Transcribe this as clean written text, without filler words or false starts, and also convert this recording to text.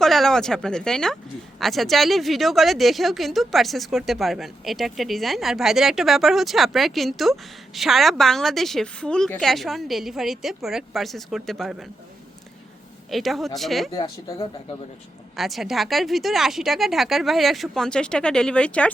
Call allow আছে আপনাদের, তাই না? জি। আচ্ছা, চাইলে ভিডিও কলে দেখেও কিন্তু পারচেস করতে পারবেন। এটা একটা ডিজাইন। আর ভাইদের একটা ব্যাপার হচ্ছে, আপনারা কিন্তু সারা বাংলাদেশে full cash on ডেলিভারিতে প্রোডাক্ট পারচেস করতে পারবেন। এটা হচ্ছে ঢাকার মধ্যে 80 টাকা, ঢাকার বাইরে 100। আচ্ছা, ঢাকার ভিতরে 80 টাকা, ঢাকার বাইরে 150 টাকা ডেলিভারি চার্জ।